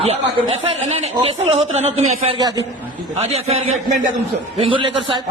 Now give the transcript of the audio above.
FIR नाही नाही, ते सगळं होत राहणार. तुम्ही FIR घ्या आधी, आधी FIR घ्या. स्टेटमेंट द्या तुमचं. वेंगुर्लेकर साहेब.